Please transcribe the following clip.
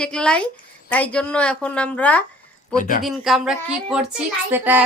একলাই, তাই জন্য এখন আমরা প্রতিদিন আমরা কি করছি সেটা।